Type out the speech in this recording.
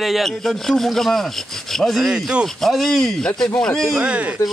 Allez, Yann. Allez, donne tout, mon gamin. Vas-y. Allez, tout. Vas-y. Là, t'es bon, là, t'es bon.